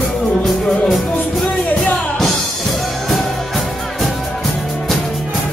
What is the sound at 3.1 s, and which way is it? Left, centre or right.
Music, centre.